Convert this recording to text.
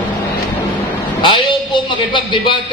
Ayaw po makipagdebate.